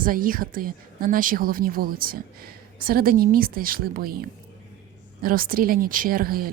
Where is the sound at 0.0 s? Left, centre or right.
Right.